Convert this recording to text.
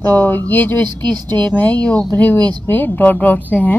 तो ये जो इसकी स्टेम है ये उभरे हुए इस पर डॉट डॉट से हैं।